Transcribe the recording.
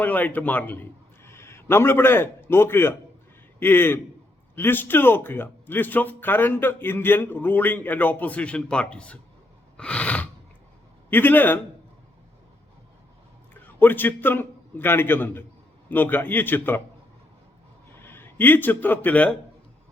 ആളുകളായിട്ട് മാറില്ലേ? നമ്മളിവിടെ നോക്കുക, ഈ ലിസ്റ്റ് നോക്കുക, list of current Indian ruling and opposition parties. ഇതിൽ ഒരു ചിത്രം കാണിക്കുന്നുണ്ട്. നോക്കുക, ഈ ചിത്രം. ഈ ചിത്രത്തില്